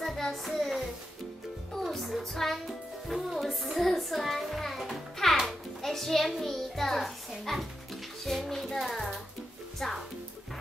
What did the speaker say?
这个是不死川炭，玄米的，玄米的枣。